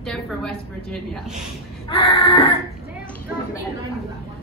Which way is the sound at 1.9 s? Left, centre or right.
Left.